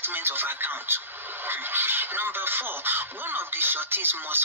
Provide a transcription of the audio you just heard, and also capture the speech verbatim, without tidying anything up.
Of account. Number four, one of the sureties must.